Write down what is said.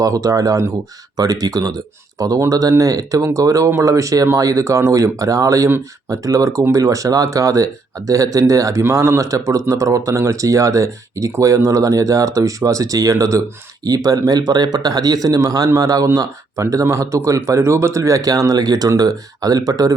തആല അൻഹു പഠിപ്പിക്കുന്നത്. അപ്പോൾ അതുകൊണ്ട് തന്നെ ഏറ്റവും ഗൗരവമുള്ള വിഷയമായി ഇത് കാണുകയും ഒരാളെയും മറ്റുള്ളവർക്ക് മുമ്പിൽ വഷളാക്കാതെ അദ്ദേഹത്തിന്റെ അഭിമാനം നഷ്ടപ്പെടുത്തുന്ന പ്രവർത്തനങ്ങൾ ചെയ്യാതെ ഇരിക്കുക എന്നുള്ളതാണ് യഥാർത്ഥ വിശ്വാസി ചെയ്യേണ്ടത്. ഈ മേൽ പറയപ്പെട്ട ഹദീസിന് മഹാന്മാരാകുന്ന പണ്ഡിത മഹത്തുക്കൾ പല രൂപത്തിൽ വ്യാഖ്യാനം നൽകിയിട്ടുണ്ട്. അതിൽപ്പെട്ട ഒരു